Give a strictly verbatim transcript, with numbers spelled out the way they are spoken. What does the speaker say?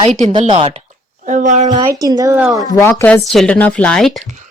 Light in the Lord. Our light in the Lord. Walk as children of light.